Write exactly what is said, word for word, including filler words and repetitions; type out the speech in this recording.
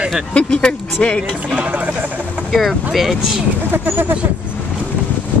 You're a dick. You're a bitch.